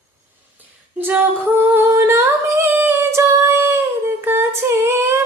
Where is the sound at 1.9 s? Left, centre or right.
Right.